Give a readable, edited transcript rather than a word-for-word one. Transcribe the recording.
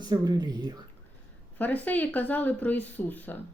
В релігіях. Фарисеї казали про Ісуса.